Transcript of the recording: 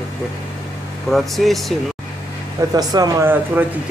В процессе. Это самое отвратительное.